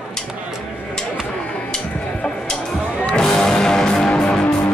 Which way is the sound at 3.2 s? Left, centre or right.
Centre.